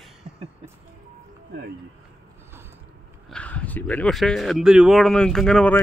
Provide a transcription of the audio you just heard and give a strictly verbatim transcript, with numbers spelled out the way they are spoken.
ശിവന് പക്ഷേ എന്ത് രൂപമാണെന്ന് നിങ്ങൾക്ക് എങ്ങനെ പറയാം?